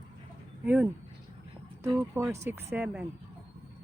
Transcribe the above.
Ayun. 2, 4, 6, 7.